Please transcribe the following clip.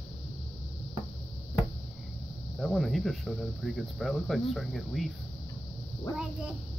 That one that he just showed had a pretty good sprout. Looks like it's starting to get leaf. What?